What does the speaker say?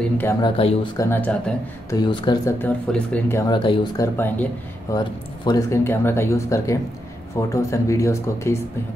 Camera का use करना चाहते हैं तो यूज़ कर सकते हैं और full screen camera का यूज़ कर पाएंगे। और full screen camera का यूज़ करके photos and videos को खींच।